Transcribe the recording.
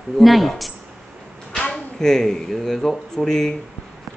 Night. 오케이. 그래서 소리.